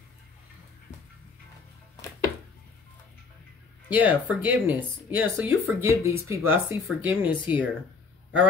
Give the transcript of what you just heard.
Yeah, forgiveness. Yeah, so you forgive these people. I see forgiveness here. All